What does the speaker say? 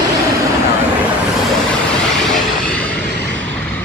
Apparently non-stop.